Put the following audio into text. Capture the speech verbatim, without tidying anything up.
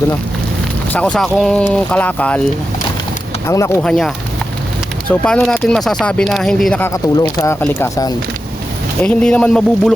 Ano, sako-sakong kalakal ang nakuha niya. So paano natin masasabi na hindi nakakatulong sa kalikasan? Eh hindi naman mabubulok.